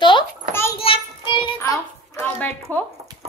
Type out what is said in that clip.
तो आओ आओ बैठो।